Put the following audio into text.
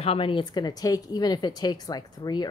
How many it's going to take, even if it takes like 3.